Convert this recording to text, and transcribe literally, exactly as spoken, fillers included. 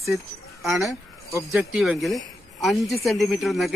ആണ് ഒബ്ജക്റ്റീവ് എങ്കിൽ അഞ്ച് സെന്റിമീറ്റർ.